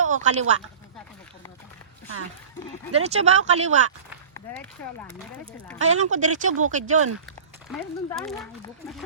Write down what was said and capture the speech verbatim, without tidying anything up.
O kaliwa? Ha? Diretso ba o kaliwa? Diretso lang, diretso lang. Ay, alam ko diretso bukid yun. Mayroon doon daan.